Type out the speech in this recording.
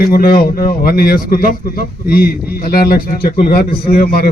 ఉన్నాయో అవన్నీ చేసుకుందాం. ఈ కళ్యాణ లక్ష్మి చెక్కులు కానీ CMRF.